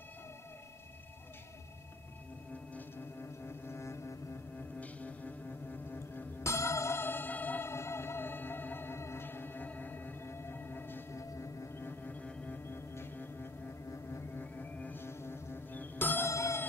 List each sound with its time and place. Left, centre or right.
3.0 s music: left
4.6 s music: left
7.7 s music: left
11.1 s singing bowl: left
11.8 s music: left
13.8 s music: left
14.4 s music: left
15.0 s music: left
15.7 s music: left
16.3 s music: left